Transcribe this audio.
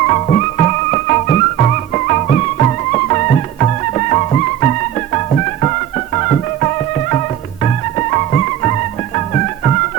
(no speech)